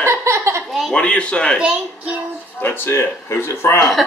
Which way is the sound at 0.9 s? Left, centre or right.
Centre.